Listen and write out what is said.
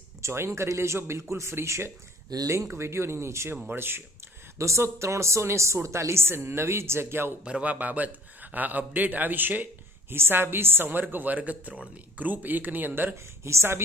Join કરી લેજો, બિલકુલ ફ્રી છે. લિંક વિડીયોની નીચે મળશે. દોસ્તો, 347 નવી જગ્યાઓ ભરવા બાબત આ અપડેટ આવી છે. હિસાબી સંવર્ગ વર્ગ 3ની ગ્રુપ 1ની અંદર હિસાબી.